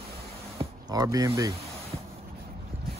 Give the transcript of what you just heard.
Airbnb.